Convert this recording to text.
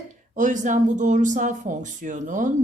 O yüzden bu doğrusal fonksiyonun